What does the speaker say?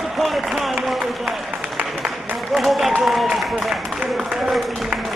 Upon a time, weren't we, Brad? We'll hold that door open for him.